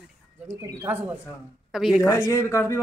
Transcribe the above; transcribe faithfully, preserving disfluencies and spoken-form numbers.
जब तो विकास हुआ। हाँ। तभी विकास। ये विकास भी।